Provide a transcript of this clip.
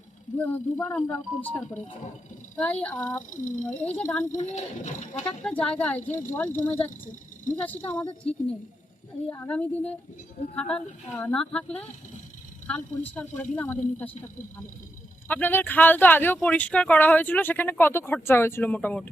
দুবার আমরা পরিষ্কার করেছি। তাই এই যে ডানকুনি এক একটা জায়গায় যে জল জমে যাচ্ছে, নিকাশিটা আমাদের ঠিক নেই। এই আগামী দিনে এই খাটাল না থাকলে খাল পরিষ্কার করে দিলে আমাদের নিকাশিটা খুব ভালো হবে। আপনাদের খাল তো আগেও পরিষ্কার করা হয়েছিল, সেখানে কত খরচা হয়েছিল মোটামুটি?